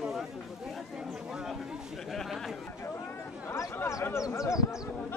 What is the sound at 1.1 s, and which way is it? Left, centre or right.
Chatter, centre.